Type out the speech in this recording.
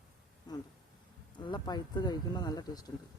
ഉണ്ട്. നല്ല പഴുത്ത് കഴിക്കുമ്പോൾ നല്ല ടേസ്റ്റ് ഉണ്ട്.